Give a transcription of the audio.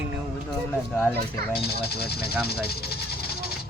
એવું બધું હમણાં તો હાલે છે ભાઈનું પાછું, એટલે કામકાજ.